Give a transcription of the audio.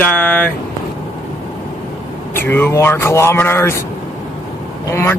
Day. 2 more kilometers. Oh my